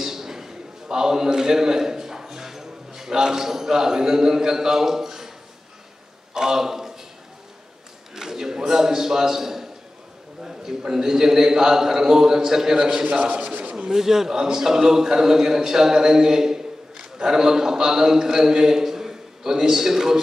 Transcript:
पावन मंदिर में मैं आप सबका अभिनंदन करता हूँ और मुझे पूरा विश्वास है कि पंडित जी ने कहा धर्मो रक्षति रक्षिता, तो हम सब लोग धर्म की रक्षा करेंगे, धर्म का पालन करेंगे तो निश्चित रूप।